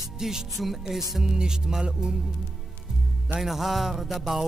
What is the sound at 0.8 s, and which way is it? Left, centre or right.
Speech, centre.